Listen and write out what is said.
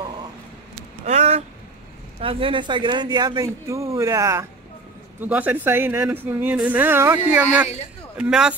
Ah, fazendo essa grande aventura. Tu gosta disso aí, né? No filminho, né? Olha aqui a minha.